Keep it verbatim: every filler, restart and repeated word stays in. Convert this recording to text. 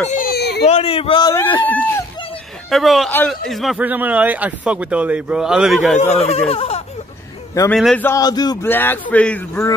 Funny, bro. Look at Hey, bro, I, it's my first time in L A. I fuck with L A, bro. I love you guys. I love you guys. You know what I mean? Let's all do blackface, bro.